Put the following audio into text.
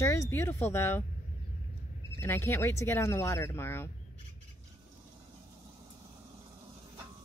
Sure is beautiful though, and I can't wait to get on the water tomorrow.